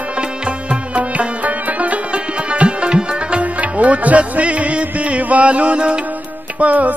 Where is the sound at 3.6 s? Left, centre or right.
Right.